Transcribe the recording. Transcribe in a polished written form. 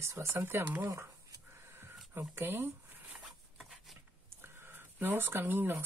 Bastante amor. Ok. Nuevos caminos.